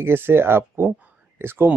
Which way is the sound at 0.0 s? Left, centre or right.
Right.